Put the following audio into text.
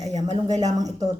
Ayan, malunggay lamang ito.